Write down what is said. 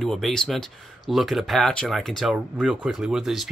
To a basement, look at a patch, and I can tell real quickly whether these